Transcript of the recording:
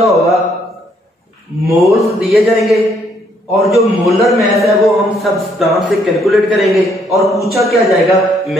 होगा, मोल्स दिए जाएंगे और जो मोलर मास है वो हम सबस्टांस से कैलकुलेट करेंगे और पूछा क्या जाएगा?